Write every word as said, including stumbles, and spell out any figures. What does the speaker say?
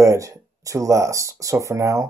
Good to last. So for now,